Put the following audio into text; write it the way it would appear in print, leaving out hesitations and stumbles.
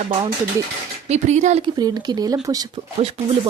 బాగుంటుంది. మీ ప్రియురాలికి ప్రియునికి నీలం పువ్వులు.